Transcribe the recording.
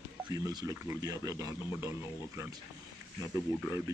Female select कर दिया। यहाँ पे आधार नंबर डालना होगा फ्रेंड्स। यहाँ पे वोटर आईडी।